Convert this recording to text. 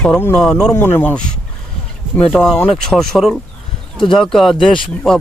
নরম মনের মানুষ, মেয়েটা অনেক সহজ সরল। তো যাক, দেশ।